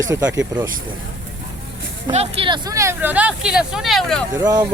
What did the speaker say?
Jest to takie proste. 2 kilos, 1 euro, 2 kilos, 1 euro. Zdrowo.